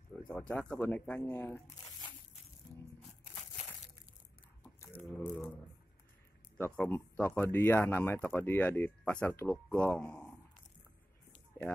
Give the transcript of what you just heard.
Tuh, cakep-cakep bonekanya. Tuh. Toko dia, namanya toko dia di Pasar Teluk Gong. Ya.